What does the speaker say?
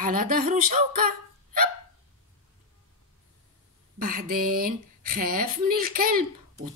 على ظهره شوكة. بعدين خاف من الكلب.